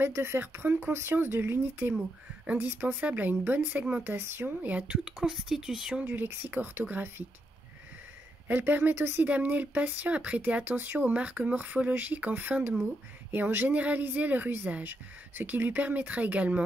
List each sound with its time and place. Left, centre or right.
0.0 s speech: right
5.2 s speech: centre
6.0 s speech: right
8.5 s speech: right
9.2 s speech: right